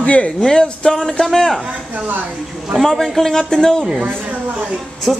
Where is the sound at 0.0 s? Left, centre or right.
Left.